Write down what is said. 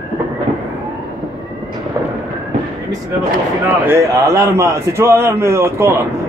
Ja mislim da je ono bilo finale. E, alarma, se čuo alarm od kola?